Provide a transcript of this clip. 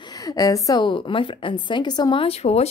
So, my friends, thank you so much for watching.